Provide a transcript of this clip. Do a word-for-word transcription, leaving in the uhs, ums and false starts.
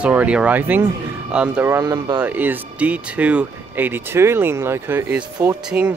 Already arriving. Um, the run number is D two eighty-two, lean loco is fourteen.